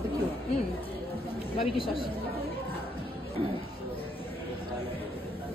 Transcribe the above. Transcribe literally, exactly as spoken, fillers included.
Hmm. Barbecue sauce.